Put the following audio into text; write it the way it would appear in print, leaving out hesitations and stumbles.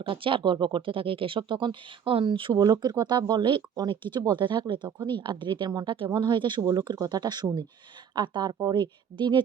কাছে আর গল্প করতে থাকে। কেশব তখন শুভলক্ষ্মীর কথা বলে অনেক কিছু বলতে থাকলে তখনই আদ্রিতের মনটা কেমন হয়ে যায় শুভলক্ষ্মীর কথাটা শুনে। আর তারপরে দিনে।